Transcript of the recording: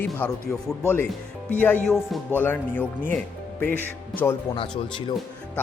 ভারতীয় ফুটবলে PIO footballer নিয়োগ নিয়ে বেশ জল্পনা চলছিল।